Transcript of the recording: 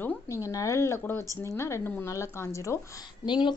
நீங்கள் நிழலில் கூட வச்சுருந்தீங்கன்னா 2-3 நாளில் காஞ்சிரும். நீங்களும்.